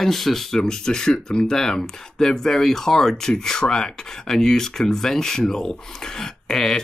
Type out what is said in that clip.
Systems to shoot them down. They're very hard to track and use conventional air.